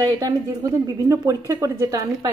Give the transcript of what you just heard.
এটা আমি দীর্ঘদিন বিভিন্ন পরীক্ষা করে যেটা আমি পাই।